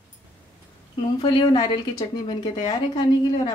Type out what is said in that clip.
मूंगफली और नारियल की चटनी बनके तैयार है खाने के लिए। और